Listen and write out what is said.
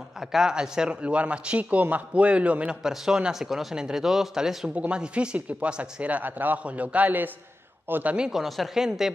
Acá, al ser un lugar más chico, más pueblo, menos personas, se conocen entre todos, tal vez es un poco más difícil que puedas acceder a trabajos locales o también conocer gente.